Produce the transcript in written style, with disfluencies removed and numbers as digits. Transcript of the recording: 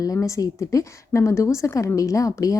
நல்லெண்ணெய் சேர்த்துட்டு நம்ம தோசை கரண்டியில் அப்படியே.